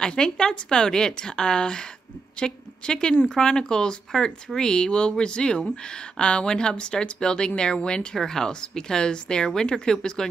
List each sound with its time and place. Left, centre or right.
0.0 s a woman's voice: centre